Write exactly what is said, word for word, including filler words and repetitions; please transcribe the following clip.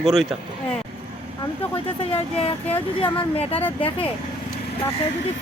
গরুই থাকতো। হ্যাঁ, আমি তো কইতে চাই আর যে কেউ যদি আমার মেয়েটারে দেখে বা কেউ যদি।